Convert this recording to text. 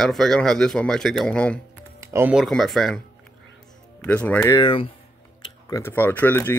Matter of fact, I don't have this one. I might take that one home. I'm a Mortal Kombat fan. This one right here. Grand Theft Auto Trilogy.